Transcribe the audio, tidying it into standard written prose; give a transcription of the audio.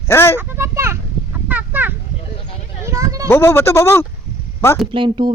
ಏಯ್ ಬೋಬೋ ಬತ್ತು ಬೋಬೋ ಬಾ. Zip line 2.